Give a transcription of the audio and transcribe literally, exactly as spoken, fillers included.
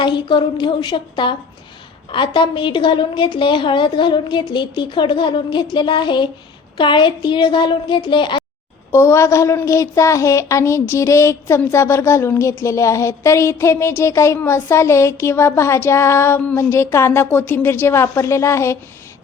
ही करून घेऊ शकता. आता मीठ घालून घेतले, हळद घालून घेतली, तिखट घालून घेतलेलं आहे, काळे तीळ घालून घेतले, ओवा घालून घ्यायचा आहे आणि जिरे एक चमचाभर घालून घेतलेले आहे. तर इथे मी जे काही मसाले किंवा भाज्या म्हणजे कांदा, कोथिंबीर जे वापरलेलं आहे.